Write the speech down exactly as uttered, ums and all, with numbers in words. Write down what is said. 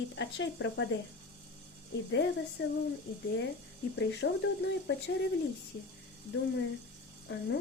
Від очей пропаде. Іде веселун, іде, і прийшов до одної печери в лісі. Думає, ану.